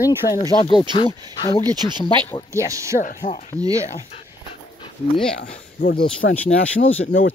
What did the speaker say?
Ring trainers I'll go to, and we'll get you some bite work. Yes, sir. Huh? Yeah. Yeah. Go to those French nationals that know what